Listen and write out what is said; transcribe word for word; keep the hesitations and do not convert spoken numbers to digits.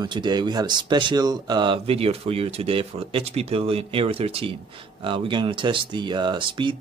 Today we have a special uh, video for you today for H P Pavilion Aero thirteen. Uh, we're going to test the uh, speed.